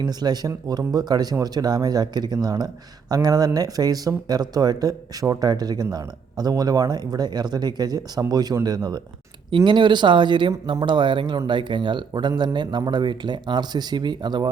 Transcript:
Insulation ഉറുമ്പ് കടിച്ചു മുറിച്ച് ഡാമേജ് ആക്കിയിരിക്കുന്നതാണ്. അങ്ങനെ തന്നെ ഫേസും എർത്തുമായിട്ട് ഷോർട്ടായിട്ടിരിക്കുന്നതാണ്. അതുമൂലമാണ് ഇവിടെ എർത്ത് ലീക്കേജ് സംഭവിച്ചുകൊണ്ടിരുന്നത്. ഇങ്ങനെ ഒരു സാഹചര്യം നമ്മുടെ വയറിങ്ങിൽ ഉണ്ടായിക്കഴിഞ്ഞാൽ ഉടൻ തന്നെ നമ്മുടെ വീട്ടിലെ RCCB അഥവാ